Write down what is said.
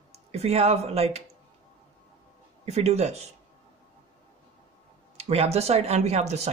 If we have like, if we do this, we have this side and we have this side.